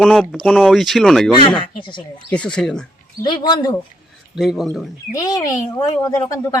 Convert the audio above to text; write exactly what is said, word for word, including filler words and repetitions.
কোনো কোনো ওই ছিল নাকি অন্য? না না, কিছু ছিল না। কিছু ছিল না। দুই বন্ধু। দুই বন্ধু। দিয়ে ওই ওদের ওখানে দোকান।